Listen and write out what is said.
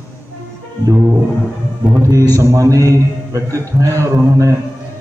जो बहुत ही सम्मानीय व्यक्तित्व हैं और उन्होंने।